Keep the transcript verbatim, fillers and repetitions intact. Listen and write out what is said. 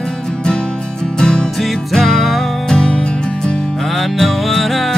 Deep down, I know what I.